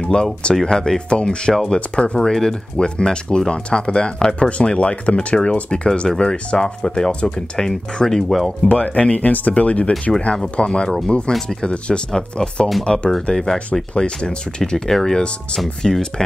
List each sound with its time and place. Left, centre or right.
0.0 s speech: centre
2.1 s speech: centre
8.6 s speech: left
14.9 s speech: centre